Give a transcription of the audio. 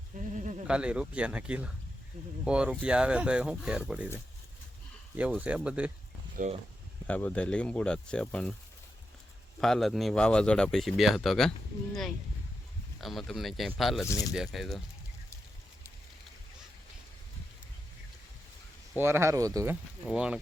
ખાલી રૂપિયાના કિલો. 100 રૂપિયા આવે તો શું ફેર પડી જાય, એવું છે બધું. તો આ બધા લીંબુડા જ છે, પણ ફાલ જ નહીં. વાવાઝોડા પછી બે હતો કે? નહીં. આમાં તમને ક્યાંય ફાલ જ નહીં દેખાય. તો પોર સારું હતું કે વણ.